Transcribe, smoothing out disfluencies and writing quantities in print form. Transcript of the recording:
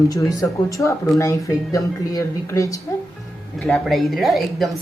જોઈ શકો છો, આપણું નાઈફ એકદમ ક્લિયર નીકળે છે, એટલે આપણા ઈદડા એકદમ.